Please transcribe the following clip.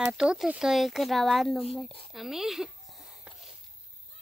A tú te estoy grabando. ¿A mí?